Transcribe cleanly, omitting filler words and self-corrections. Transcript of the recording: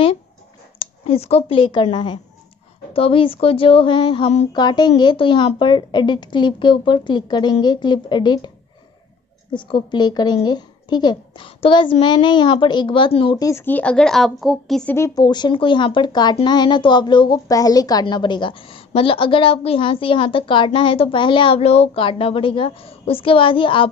इसको प्ले करना है। तो अभी इसको जो है हम काटेंगे, तो यहाँ पर एडिट क्लिप के ऊपर क्लिक करेंगे, क्लिप एडिट, इसको प्ले करेंगे, ठीक है। तो गाइस मैंने यहाँ पर एक बात नोटिस की, अगर आपको किसी भी पोर्शन को यहाँ पर काटना है ना तो आप लोगों को पहले काटना पड़ेगा। मतलब अगर आपको यहाँ से यहाँ तक काटना है तो पहले आप लोगों को काटना पड़ेगा, उसके बाद ही आप।